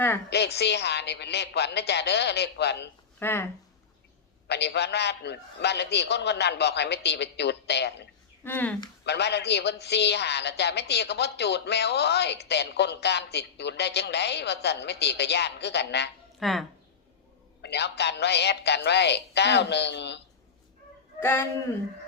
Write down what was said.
ค่ะ เลข45นี่เป็นเลขฝันนะจ๊ะเด้อ เลขฝัน ค่ะ บัดนี้ฝันว่าบ้านเลขที่คนคนนั้นบอกให้แม่ตีไปจูดแตน มันบ้านเลขที่เพิ่น45แล้วจ้ะ แม่ตีก็บ่จูดแม่ โอ้ย แตนก้นก้านสิจูดได้จังได๋ว่าซั่น แม่ตีก็ย้านคือกันนะ ค่ะ บัดนี้เอากันไว้ แอดกันไว้ 91 กัน